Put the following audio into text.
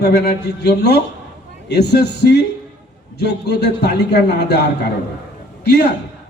ব্যানার্জির জন্য এসএসসি যোগ্যদের তালিকা না দেওয়ার কারণে। ক্লিয়ার?